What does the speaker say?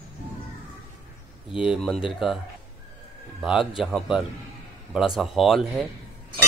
ये मंदिर का भाग जहाँ पर बड़ा सा हॉल है। और।